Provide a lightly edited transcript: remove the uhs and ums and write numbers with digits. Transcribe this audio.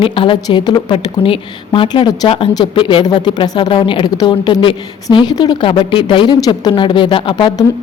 అలా చేతులు పట్టుకుని మాట్లాడొచ్చా అని చెప్పి వేదవతి ప్రసాదరావుని అడుగుతూ ఉంటుంది. స్నేహితుడు కాబట్టి ధైర్యం చెప్తున్నాడు వేద, అపార్థం.